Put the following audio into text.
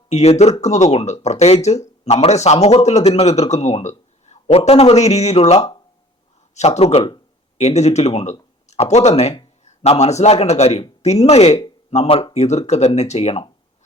എതിർക്കുന്നത് കൊണ്ട്, പ്രത്യേകിച്ച് നമ്മുടെ സമൂഹത്തിലെ തിന്മകൾ എതിർക്കുന്നത് കൊണ്ട് ഒട്ടനവധി രീതിയിലുള്ള ശത്രുക്കൾ എന്റെ ചുറ്റിലുമുണ്ട്. അപ്പോൾ തന്നെ നാം മനസ്സിലാക്കേണ്ട കാര്യം, തിന്മയെ നമ്മൾ എതിർക്കുക തന്നെ ചെയ്യണം.